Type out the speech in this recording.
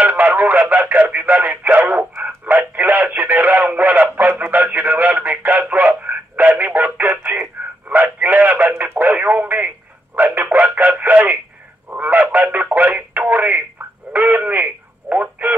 Malula na cardinal Etsou, makila ya général Ngwala Panzu na général Bekazwa Dani Boteti, makila ya bandeko ya Yumbi, bandeko ya Kasai, bandeko ya Ituri, Beni, Butembo.